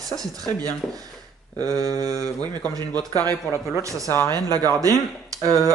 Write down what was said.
Ça c'est très bien. Oui, mais comme j'ai une boîte carrée pour l'Apple Watch, ça sert à rien de la garder.